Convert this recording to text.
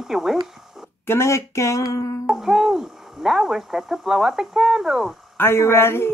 Your wish? Gonna get king. Okay, now we're set to blow out the candles. Are you ready?